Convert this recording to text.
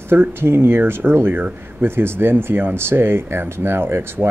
13 years earlier with his then fiancée and now ex-wife.